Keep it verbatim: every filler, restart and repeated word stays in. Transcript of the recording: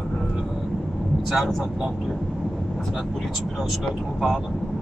Het zuiden van het land toe. Even naar het politiebureau sleutel ophalen.